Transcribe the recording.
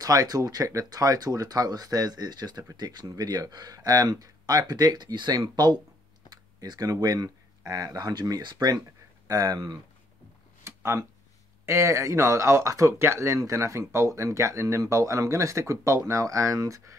Title, check the title. The title says it's just a prediction video. I predict Usain Bolt is going to win the 100-meter sprint. You know, I thought Gatlin, then I think Bolt, then Gatlin, then Bolt, and I'm going to stick with Bolt now. And